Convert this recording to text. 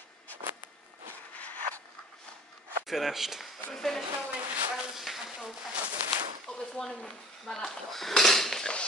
Finished. We finished, haven't we? I shall. Oh, there's one in my laptop.